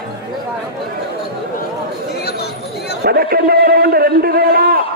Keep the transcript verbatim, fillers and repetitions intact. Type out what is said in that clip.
పదకొండవ రౌండ్ రెండు వేల.